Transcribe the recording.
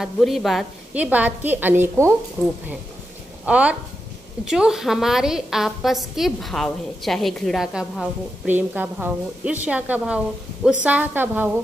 बुरी बात, ये बात के अनेकों रूप हैं। और जो हमारे आपस के भाव हैं, चाहे घृणा का भाव हो, प्रेम का भाव हो, ईर्ष्या का भाव हो, उत्साह का भाव हो।